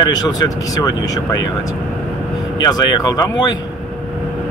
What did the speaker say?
Я решил все-таки сегодня еще поехать. Я заехал домой.